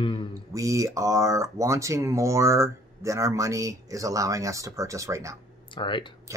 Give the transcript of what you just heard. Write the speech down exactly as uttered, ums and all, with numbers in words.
We are wanting more than our money is allowing us to purchase right now. All right.